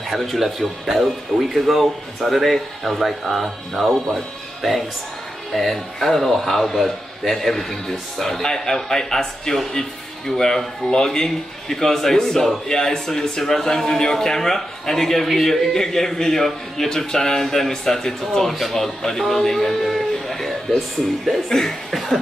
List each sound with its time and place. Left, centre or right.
0.1 s speech: centre
21.5 s cough: centre